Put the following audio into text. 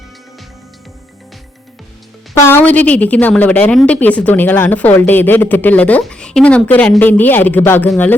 അപ്പോൾ ആ ഒരു രീതിക്ക് നമ്മളിവിടെ രണ്ട് പീസ് തുണികളാണ് ഫോൾഡ് ചെയ്ത് എടുത്തിട്ടുള്ളത്. ഇനി നമുക്ക് രണ്ടിന്റെ അരികു ഭാഗങ്ങൾ